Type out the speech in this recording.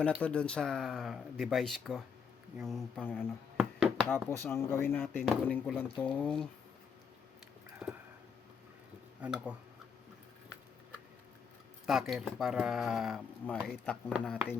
Na to doon sa device ko, yung pang ano. Tapos ang gawin natin, kunin ko lang tong ano ko, tacker para maitak na natin.